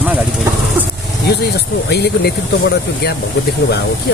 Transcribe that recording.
अगाडि बढिरहेको। यो चाहिँ जस्तो अहिलेको नेतृत्वबाट त्यो ग्याप भएको देख्नु भएको हो कि?